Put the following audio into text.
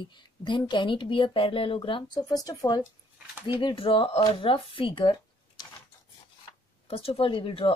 Then can it be a parallelogram? So first of all, we will draw a rough figure. First of all, we will draw